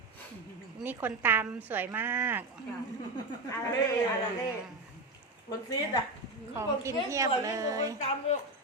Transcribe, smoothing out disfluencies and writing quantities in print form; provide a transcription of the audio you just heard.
นี่คนตามสวยมาก อาราเล่อาราเล่ มันซีดอ่ะ ของกินเพียบเลย ตามลูก